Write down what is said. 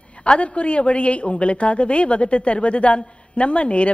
அதற்குரிய வழியை உங்களுக்காகவே வகுத்து தருவதுதான் நம்ம நேர.